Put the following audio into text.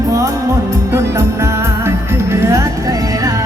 มองมนต์ทนตำนานเหลือใจลา